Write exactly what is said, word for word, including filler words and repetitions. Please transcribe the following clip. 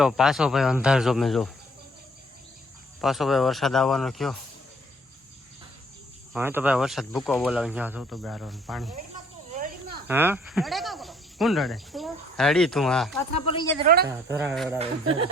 તો પાછો ભાઈ અંધાર જો મેં જો પાછો ભાઈ વરસાદ આવવાનો થયો. હવે તો ભાઈ વરસાદ ભૂકો બોલાવી ગયા છો તો ગારો ને પાણી. હા, કોણ રડે? રડી તું? હા. પાથરા પડી જાય રડે. હા, ધરા રડાવે.